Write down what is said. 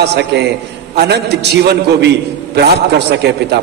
सके, अनंत जीवन को भी प्राप्त कर सके पिता।